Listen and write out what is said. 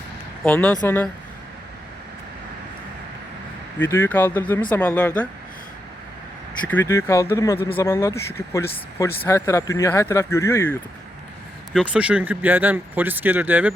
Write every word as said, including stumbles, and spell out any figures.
Ondan sonra videoyu kaldırdığımız zamanlarda, çünkü videoyu kaldırmadığımız zamanlarda, çünkü polis polis her taraf, dünya her taraf görüyor ya YouTube. Yoksa çünkü bir yerden polis gelirdi eve.